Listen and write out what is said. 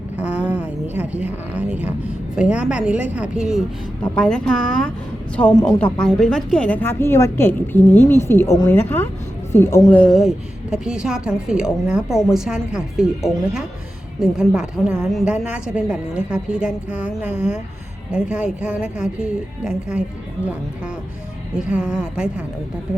ค่ะอย่างนี้ค่ะพี่คะนี่ค่ะ สวยงามแบบนี้เลยค่ะพี่ต่อไปนะคะ ชมองค์ต่อไปเป็นวัดเกตนะคะ พี่วัดเกต EP นี้มี 4 องค์เลยนะคะ 4 องค์เลย ถ้าพี่ชอบทั้ง 4 องค์นะ โปรโมชั่นค่ะ 4 องค์นะคะ 1,000 บาทเท่านั้น ด้านหน้าจะเป็นแบบนี้นะคะ พี่ด้านข้างนะ ด้านข้างอีกข้างนะคะ พี่ด้านข้างอีกข้างหลังค่ะ นี่ค่ะ ใต้ฐานองค์